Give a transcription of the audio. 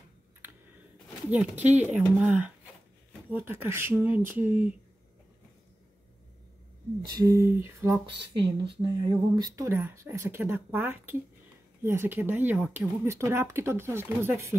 E aqui é uma outra caixinha de flocos finos, né? Aí eu vou misturar. Essa aqui é da Quark e essa aqui é da Yoki. Eu vou misturar porque todas as duas é fina.